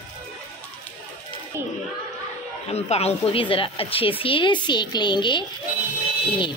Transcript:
हम पाँव को भी ज़रा अच्छे से सेक लेंगे। ये।